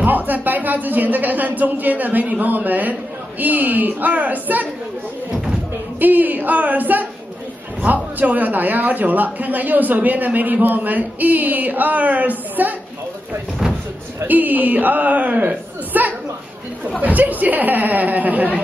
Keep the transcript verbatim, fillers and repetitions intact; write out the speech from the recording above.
好，在掰咖之前，再看看中间的媒体朋友们，一二三，一二三，好，就要打幺幺九了。看看右手边的媒体朋友们，一二三，一二三，谢谢。